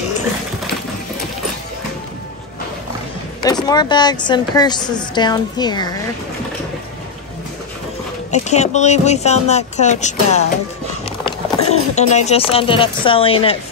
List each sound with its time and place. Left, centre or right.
3.4 s speech: centre
8.3 s speech: centre